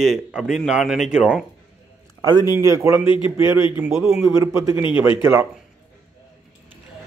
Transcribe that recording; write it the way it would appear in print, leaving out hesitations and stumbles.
அப்படின்னு நான் நினைக்கிறோம். அது நீங்கள் குழந்தைக்கு பேர் வைக்கும்போது உங்கள் விருப்பத்துக்கு நீங்கள் வைக்கலாம்.